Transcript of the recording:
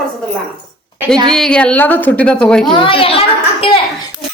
ತೋರ್ಸೋದಿಲ್ಲ ನಾನು. ಈಗ ಎಲ್ಲದು ತುಟ್ಟಿದ ತಗೋ ಈಕಿ. ಎಲ್ಲಾರು ತುಟ್ಟಿದೆ.